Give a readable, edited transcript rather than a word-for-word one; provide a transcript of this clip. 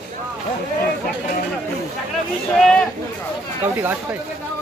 गावठी घास काय?